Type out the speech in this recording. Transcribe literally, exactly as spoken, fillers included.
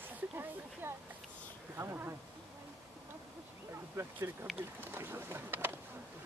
Hai, mă, hai. Hai că pleacă telecabina.